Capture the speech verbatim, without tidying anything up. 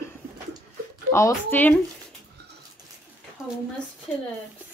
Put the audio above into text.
Aus dem Thomas Phillips.